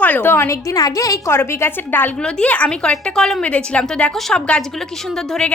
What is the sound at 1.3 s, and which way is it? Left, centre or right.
Speech, left.